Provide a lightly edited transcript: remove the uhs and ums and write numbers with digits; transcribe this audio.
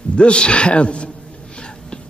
This hath